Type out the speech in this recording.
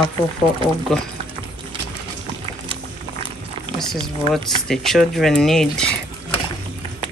Akwụkwọ ụgụ. This is what the children need.